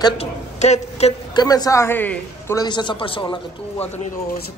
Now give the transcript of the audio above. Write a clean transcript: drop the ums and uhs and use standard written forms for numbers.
¿Qué mensaje tú le dices a esa persona que tú has tenido ese